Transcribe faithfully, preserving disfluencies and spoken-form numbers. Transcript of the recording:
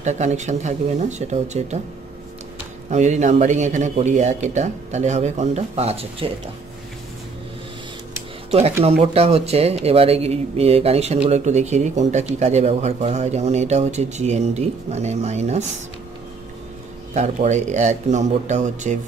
একটা কানেকশান থাকবে না, সেটা হচ্ছে এটা। আমি যদি নাম্বারিং এখানে করি এক এটা, তাহলে হবে কোনটা? পাঁচ হচ্ছে এটা। তো এক নম্বরটা হচ্ছে, এবারে কানেকশানগুলো একটু দেখিয়ে দিই কোনটা কী কাজে ব্যবহার করা হয়। যেমন এটা হচ্ছে জিএনডি মানে মাইনাস, তারপরে এক নম্বরটা হচ্ছে।